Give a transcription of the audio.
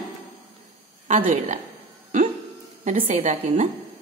അതും എഴുതാം. എന്നിട്ട് സൈതാക്കിന്ന്.